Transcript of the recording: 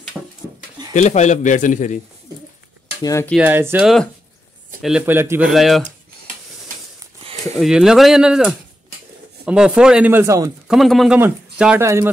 त्यसले फाइल भेट्छ नि फेरि। यहाँ के आएछ? यसले पहिला टिपेर ल्यायो। यो नगर, यहाँ नगर। अब four animal sound. Come on, come on, come on. चारवटा एनिमल।